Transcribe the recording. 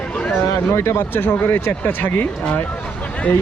9টা বাচ্চা সহকারে 4টা ছাগি। এই।